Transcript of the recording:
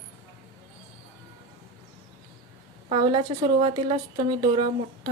पावलाच्या सुरुवातीलाच तुम्ही दोरा मोठा.